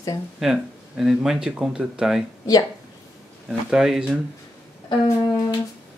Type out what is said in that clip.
Ja, en in het mandje komt de thai. Ja. En een thai is een?